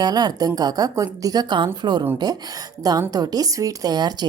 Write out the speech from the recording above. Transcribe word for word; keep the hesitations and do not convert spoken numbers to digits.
అర్థం కాక కొద్దిగా కార్న్ఫ్లోర్ ఉంటే దాంతో స్వీట్ తయారు.